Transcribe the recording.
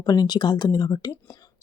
లోపల నుంచి కాలుతుంది కాబట్టి.